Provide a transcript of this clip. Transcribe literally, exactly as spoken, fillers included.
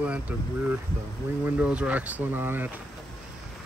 The rear, the wing windows are excellent on it.